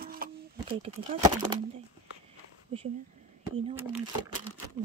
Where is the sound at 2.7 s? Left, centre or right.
Centre.